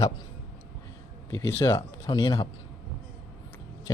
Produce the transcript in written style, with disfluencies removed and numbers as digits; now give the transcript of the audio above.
ครับ ปีกผีเสื้อเท่านี้นะครับ